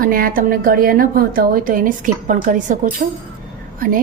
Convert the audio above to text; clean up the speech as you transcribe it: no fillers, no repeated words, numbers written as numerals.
અને આ તમને ગળિયા ન ભાવતા હોય તો એને સ્કીપ પણ કરી શકો છો. અને